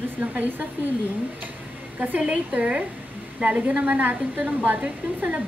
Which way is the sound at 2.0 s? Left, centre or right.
Right.